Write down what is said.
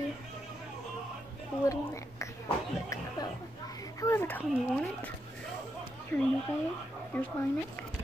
Little neck. Look, however tall you want it. Here you go. Here's my neck.